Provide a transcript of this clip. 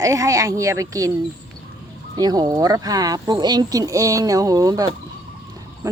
เอ้ยให้อาเฮียไปกิน นี่โหระพาปลูกเองกินเองเนี่ยโหแบบ